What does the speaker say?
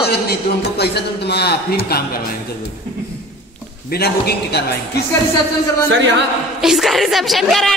जरूरत नहीं, तुम हमको पैसा, तुम तुम्हारा फ्री में काम करवाएंगे, चलो बिना बुकिंग के करवाएंगे। किसका रिसेप्शन करवाना? सर यहाँ इसका रिसेप्शन करा।